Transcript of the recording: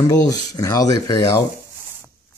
Symbols and how they pay out.